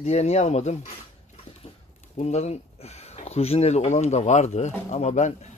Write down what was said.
Diye niye almadım? Bunların kuzineli olanı da vardı ama ben